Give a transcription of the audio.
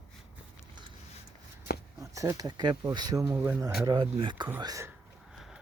Оце таке по всьому винограднику. Ось.